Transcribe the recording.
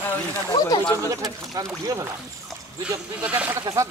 দুই কথা একসাথে।